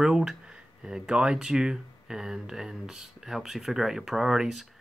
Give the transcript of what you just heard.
Guides you and helps you figure out your priorities.